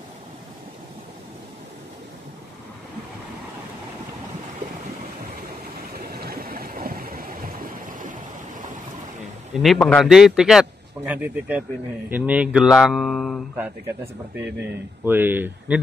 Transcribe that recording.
Ini pengganti tiket. Pengganti tiket ini. Ini gelang. Nah, tiketnya seperti ini. Wih, ini.